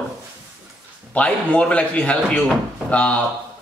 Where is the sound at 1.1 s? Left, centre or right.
Centre.